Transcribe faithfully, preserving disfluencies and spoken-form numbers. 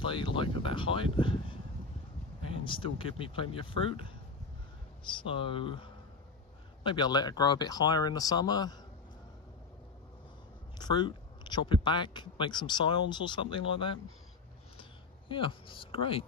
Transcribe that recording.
They like at that height and still give me plenty of fruit. So maybe I'll let it grow a bit higher in the summer. Fruit, chop it back, make some scions or something like that. Yeah, it's great.